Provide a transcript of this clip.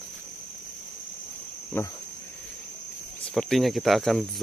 Nah, sepertinya kita akan